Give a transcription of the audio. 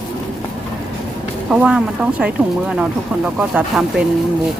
เพราะว่ามันต้องใช้ถุงมือเนาะทุกคน แล้วก็จะทำเป็นหมู